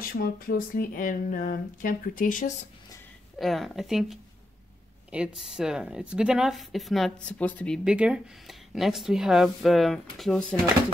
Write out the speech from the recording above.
More closely in Camp Cretaceous. I think it's good enough, if not supposed to be bigger. Next we have close enough to